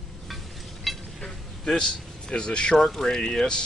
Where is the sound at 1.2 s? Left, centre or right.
Centre.